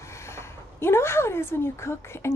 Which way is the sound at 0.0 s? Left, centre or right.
Left.